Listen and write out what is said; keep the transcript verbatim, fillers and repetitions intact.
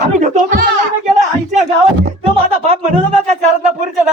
घेतो मी लग्न केलं आईच्या गावात. तो माझा बाप म्हणत होता त्या शहरातल्या पोरीच्या.